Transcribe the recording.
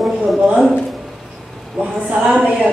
Quruxda badan. Waxaan salaamayaa.